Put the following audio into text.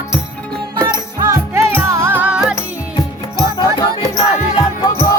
তোমার সাথে আরি। কথা যদি নাহি রাখো।